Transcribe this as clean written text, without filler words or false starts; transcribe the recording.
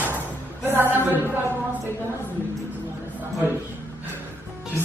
Ve benden böyle bir performans beklemez büyük ihtimalle sen. Hayır.